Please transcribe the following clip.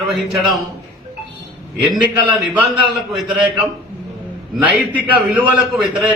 నిర్వహించడం ఎన్నికల నిబంధనలకు వ్యతిరేకం, నైతిక విలువలకు వ్యతిరేకం.